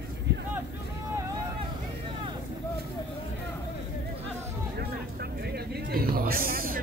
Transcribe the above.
Nossa.